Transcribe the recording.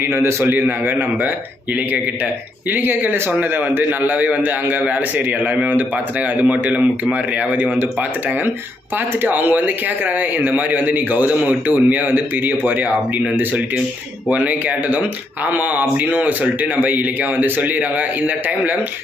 அப்படின்னு வந்து சொல்லியிருந்தாங்க நம்ம இலக்கியா கிட்ட. இலக்கியா கிட்ட சொன்னதை வந்து நல்லாவே வந்து அங்கே வேலை செய்கிற எல்லாருமே வந்து பார்த்துட்டாங்க. அது மட்டும் இல்லை, முக்கியமாக ரேவதி வந்து பார்த்துட்டாங்க. பார்த்துட்டு அவங்க வந்து கேட்குறாங்க, இந்த மாதிரி வந்து நீ கௌதமை விட்டு உண்மையாக வந்து பிரிய போறியா அப்படின்னு வந்து சொல்லிட்டு உடனே கேட்டதும் ஆமாம் அப்படின்னு சொல்லிட்டு நம்ம இலக்கியா வந்து சொல்லிடுறாங்க. இந்த டைமில்.